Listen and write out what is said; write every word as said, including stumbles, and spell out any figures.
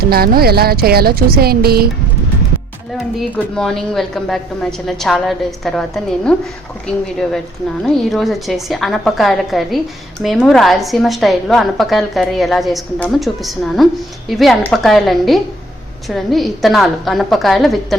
ఎలా చేయాలో చూసేయండి. హలో అండి, good morning, welcome back to my channel. చాలా డేస్ తర్వాత నేను కుకింగ్ వీడియో పెడుతున్నాను. ఈరోజు వచ్చేసి అనపకాయల కర్రీ. మేము రాయలసీమ స్టైల్లో అనపకాయల కర్రీ ఎలా చేసుకుంటామో చూపిస్తున్నాను. ఇవి అనపకాయలండి, చూడండి, విత్తనాలు, అనపకాయల విత్తనాలు.